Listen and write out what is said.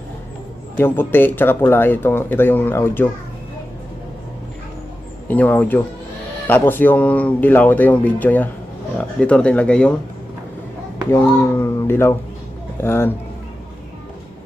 Yung puti tsaka pula, ito yung audio. Yun yung audio. Tapos yung dilaw, ito yung video niya. Dito natin ilagay yung dilaw. Ayan.